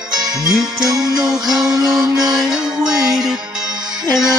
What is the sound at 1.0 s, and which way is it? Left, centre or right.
Music, right.